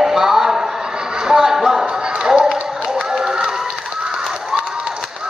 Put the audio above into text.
Rồi. Rồi.